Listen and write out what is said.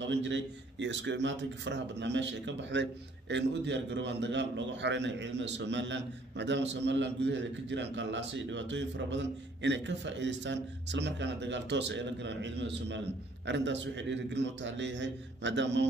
Qaban jiray iyo isku imaatinka faraha badnaa meesha ay ka baxday, aynu u diyaar garoobaan dagaal looga xoreynayo ciidamada Somaliland, maadaama Somaliland gudaheeda ka jiraan qallaasyo iyo dhibaatooyin fara badan, inay ka faa'iidaystaan islamarkaana dagaal toos ay la galaan ciidamada Somaliland. Arrintaas waxay dhiirigelin u taha leeyahay maadaama.